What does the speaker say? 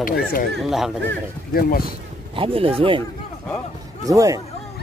الله يسهل. الله يحفظك يا ديال الماتش. الحمد لله زوين. زوين.